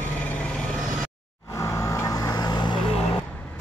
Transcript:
(no speech)